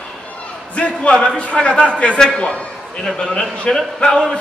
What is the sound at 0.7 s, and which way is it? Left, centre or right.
A man's voice, left.